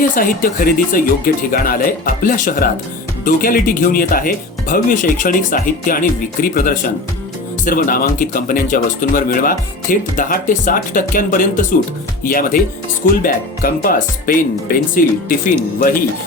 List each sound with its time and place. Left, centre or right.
0.2 s speech: left